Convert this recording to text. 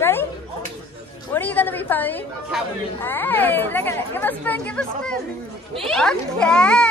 Ready? What are you gonna be, Polly? Catwoman. Hey, look at it. Give a spin, give a spin. Me? Okay.